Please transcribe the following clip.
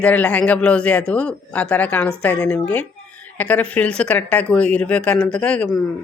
ಲೆಹಂಗಾ ಬ್ಲೌಸೇ ಅದು, ಆ ಥರ ಕಾಣಿಸ್ತಾ ಇದೆ ನಿಮಗೆ. ಯಾಕಂದರೆ ಫ್ರಿಲ್ಸ್ ಕರೆಕ್ಟಾಗಿ ಇರಬೇಕನ್ನೋದಕ್ಕೆ.